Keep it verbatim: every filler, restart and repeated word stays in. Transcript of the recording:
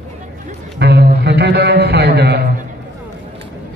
Bol hatuda faida.